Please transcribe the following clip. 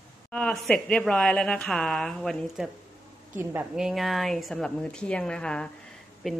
ก็เสร็จเรียบร้อยแล้วนะคะ วันนี้จะ กินแบบง่ายๆสำหรับมื้อเที่ยงนะคะ เป็น